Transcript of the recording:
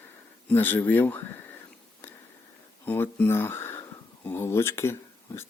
Наживив от на уголочки ось.